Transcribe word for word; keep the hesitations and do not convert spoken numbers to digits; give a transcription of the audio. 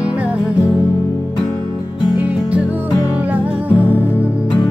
Itulah.